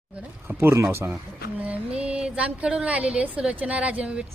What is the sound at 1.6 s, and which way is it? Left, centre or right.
A woman's voice, right.